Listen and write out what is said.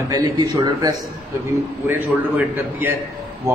पहले की shoulder press जो कि पूरे शोल्डर को हिट करती है।